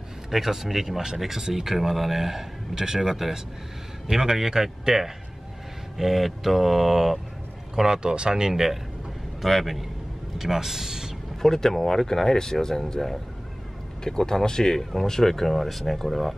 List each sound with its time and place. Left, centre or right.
0.3 s speech: centre
7.7 s speech: centre
8.0 s speech: right
9.4 s a man's voice: centre
11.4 s speech: centre